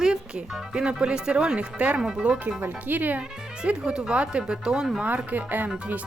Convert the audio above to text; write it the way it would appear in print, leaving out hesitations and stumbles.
Заливки пінополістирольних термоблоків «Валькірія» слід готувати бетон марки М200.